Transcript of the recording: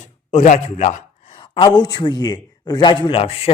રાજુલા. આવો જોઈએ રાજુલા શહેર.